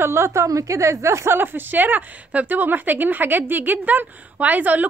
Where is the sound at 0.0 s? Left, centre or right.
Right.